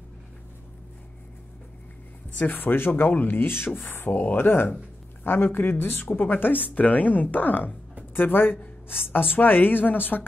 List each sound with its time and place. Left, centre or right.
2.3 s a woman's voice: left